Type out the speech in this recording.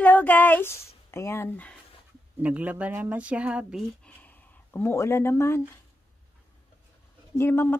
Hello guys! Ayan. Naglaba naman si Habi. Umuulan naman. Hindi naman.